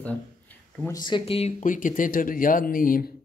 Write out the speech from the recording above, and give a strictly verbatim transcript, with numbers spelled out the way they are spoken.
था। तो मुझे इसका कि कोई कैथेटर याद नहीं है।